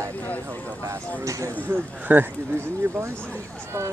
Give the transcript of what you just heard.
Maybe he'll go faster. The reason your bicycle.